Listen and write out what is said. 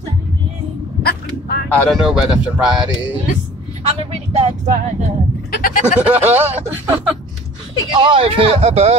I don't know where left and right is. I'm a really bad driver. I've hit a bird.